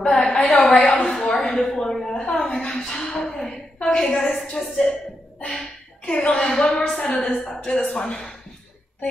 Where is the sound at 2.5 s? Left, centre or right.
Centre.